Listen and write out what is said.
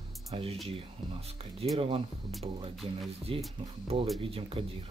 HD у нас кодирован, футбол 1 SD, но футболы видим кодирован.